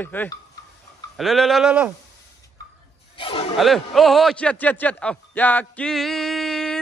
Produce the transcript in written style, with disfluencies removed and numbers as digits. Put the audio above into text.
เฮ้ย เร็ว เร็ว เร็ว เร็ว เร็ว เอาเลย โอ้โห เฉียด เฉียด เฉียด เอา อยากกิ